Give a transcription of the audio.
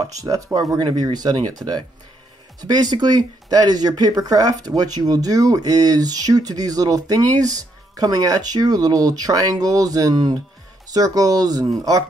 So that's why we're going to be resetting it today. So basically, that is your Papercraft. What you will do is shoot to these little thingies coming at you, little triangles and circles and